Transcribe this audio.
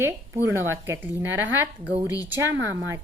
पूर्ण वाक्यात लिहिणार आहात. गौरीच्या मामा.